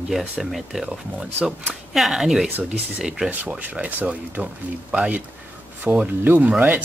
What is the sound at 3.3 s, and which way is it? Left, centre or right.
Speech, right.